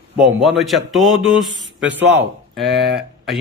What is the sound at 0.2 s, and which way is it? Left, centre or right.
Speech, centre.